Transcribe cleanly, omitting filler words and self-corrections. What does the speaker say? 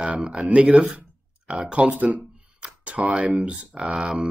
a negative constant times